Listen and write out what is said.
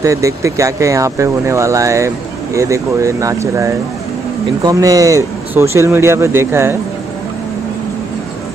देखते क्या क्या यहाँ पे होने वाला है। ये देखो, ये नाच रहा है। इनको हमने सोशल मीडिया पे देखा है।